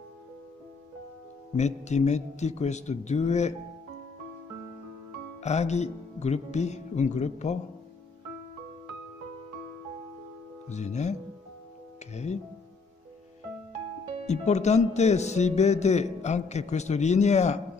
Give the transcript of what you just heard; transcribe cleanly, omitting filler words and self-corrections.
Metti questi due aghi gruppi, un gruppo, così, né? Ok. Importante, si vede anche questa linea.